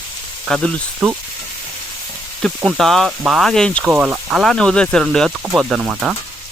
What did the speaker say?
కదులుస్తూ తిప్పుకుంటా బాగా వేయించుకోవాలి. అలానే వదిలేసారండి, అతుక్కుపోద్ది అనమాట.